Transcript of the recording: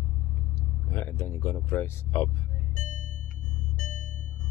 All right, and then you're going to press up.